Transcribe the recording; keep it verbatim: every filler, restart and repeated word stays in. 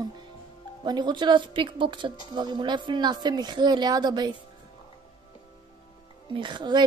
ואני רוצה להספיק בו קצת דברים, אולי אפילו נעשה מכרה ליד ה base. מכרה.